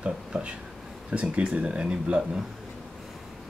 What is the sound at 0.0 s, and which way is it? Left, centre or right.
Speech, right.